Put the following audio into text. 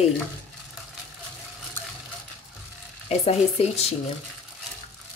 Essa receitinha.